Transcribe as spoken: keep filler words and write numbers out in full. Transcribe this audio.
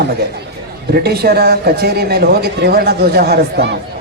ನಮಗೆ ಬ್ರಿಟಿಷರ ಕಚೇರಿ ಮೇಲೆ ಹೋಗಿ ತ್ರಿವರ್ಣ ಧ್ವಜ ಹಾರಿಸ್ತಾನ.